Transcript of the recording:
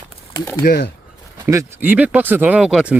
예. 근데 200박스 더 나올 것 같은데.